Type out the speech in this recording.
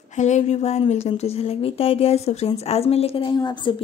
Hello everyone, welcome to Jhalak with idea. So friends, आज मैं लेकर आई हूँ आप सभी।